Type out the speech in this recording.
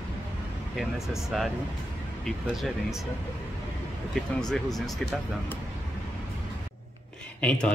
É necessário ir para a gerência, porque tem uns errozinhos que tá dando. Então,